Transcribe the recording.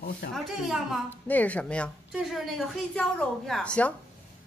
然后这个要吗？那是什么呀？这是那个黑椒肉片。行。